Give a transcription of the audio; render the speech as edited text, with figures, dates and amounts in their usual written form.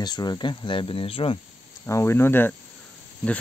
Rule, okay, Leibniz rule. And we know that.